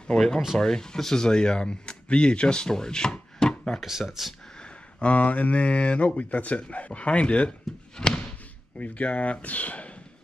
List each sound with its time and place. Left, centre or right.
0.0 s speech: centre
4.2 s speech: centre
5.0 s speech: left
8.0 s slam: centre
8.7 s speech: left